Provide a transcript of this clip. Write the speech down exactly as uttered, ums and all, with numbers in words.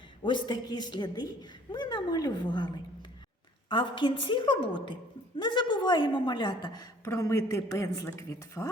Ось такі сліди ми намалювали. А в кінці роботи не забуваємо, малята, промити пензлик від фарби.